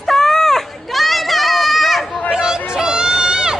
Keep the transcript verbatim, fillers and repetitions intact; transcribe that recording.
Kyler! Pichi!